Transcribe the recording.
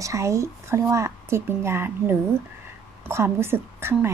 ใช้เขาเรียกว่าจิตวิญญาณหรือ ความรู้สึกข้างใน